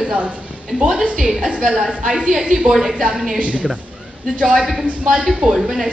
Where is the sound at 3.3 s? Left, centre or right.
Right.